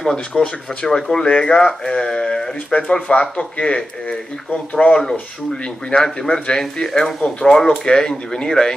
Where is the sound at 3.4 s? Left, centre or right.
Left.